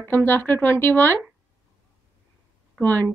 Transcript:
What comes after 21?